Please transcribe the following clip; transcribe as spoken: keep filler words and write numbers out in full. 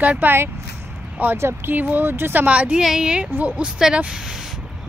कर पाए। और जबकि वो जो समाधि है ये वो उस तरफ।